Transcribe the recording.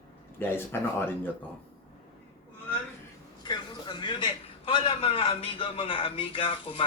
Guys, panoorin nyo to. Hindi. Hola mga amigo, mga amiga.